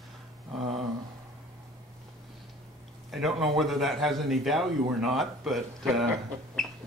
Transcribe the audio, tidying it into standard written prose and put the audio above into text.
I don't know whether that has any value or not, but.